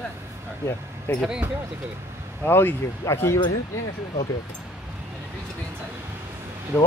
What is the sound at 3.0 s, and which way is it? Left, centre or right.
Speech, left.